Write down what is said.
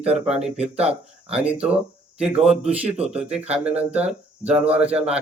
इतर प्राणी फिरतात आणि ते गवत दूषित होतं. ते खाल्ल्यानंतर जनावरांच्या.